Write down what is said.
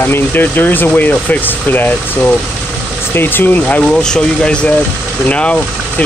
I mean, there is a way to fix for that, so stay tuned. I will show you guys that. For now,